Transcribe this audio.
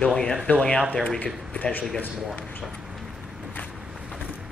Billing out there, we could potentially get some more. So.